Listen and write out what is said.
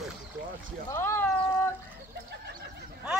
Situacija. Bok!